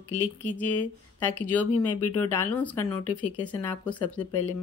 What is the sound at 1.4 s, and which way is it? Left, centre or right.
Speech, centre.